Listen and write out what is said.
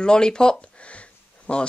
Lollipop. Well,